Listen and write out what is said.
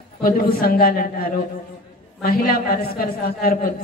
పొదుపు సంఘాలు అంటారు, మహిళా పరస్పర సహకార పొదుపు.